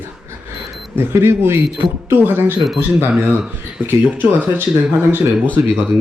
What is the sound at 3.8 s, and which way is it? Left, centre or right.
Speech, right.